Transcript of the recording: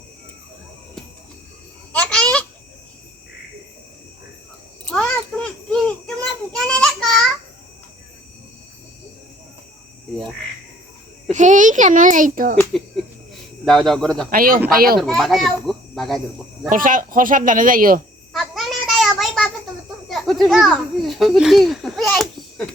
এখানে মামা, তোমার পিছনে দেখো। ইয়া। হেই কেন যাইতো? যাও, যাও, ঘরো যাও। আইও, আইও। বাগাই ধরবো, বাগাই ধরবো গো, বাগাই ধরবো। খোসা সাবধানে যাইও। সাবধানে যাইও ভাই, বাবা, তুমি।